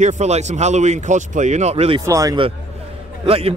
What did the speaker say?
Here for like some Halloween cosplay. You're not really flying the... Like,